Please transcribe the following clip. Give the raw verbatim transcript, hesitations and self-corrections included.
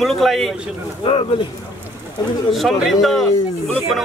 मुलुकलाई समृद्ध मुलुक बनाउन।